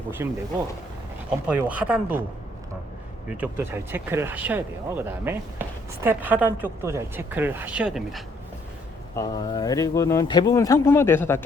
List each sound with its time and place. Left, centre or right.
0.2 s speech: centre
1.5 s speech: centre
3.4 s speech: centre
9.1 s speech: centre